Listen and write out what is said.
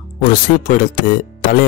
ஒரு சீப்பு எடுத்து தலையை